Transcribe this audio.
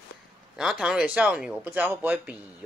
然后糖蕊少女，我不知道会不会比。